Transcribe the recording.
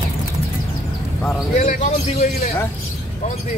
Iya, Lek, kok ngendi kowe iki, Lek? Hah? Kok ngendi?